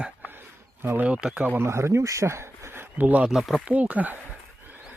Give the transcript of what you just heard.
Але отака вона гарнюща. Була одна прополка.